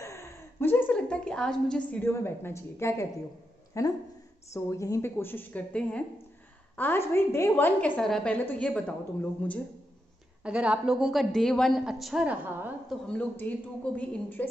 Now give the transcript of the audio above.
मुझे ऐसा लगता है कि आज मुझे सीढ़ियों में बैठना चाहिए, क्या कहती हो, है ना? सो यहीं पे कोशिश करते हैं। आज भाई डे 1 कैसा रहा पहले तो ये बताओ तुम लोग मुझे। अगर आप लोगों का डे 1 अच्छा रहा तो हम लोग डे 2 को भी इंटरेस्ट।